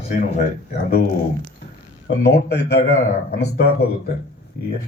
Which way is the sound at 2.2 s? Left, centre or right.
Left.